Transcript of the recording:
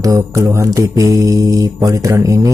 Untuk keluhan TV Polytron ini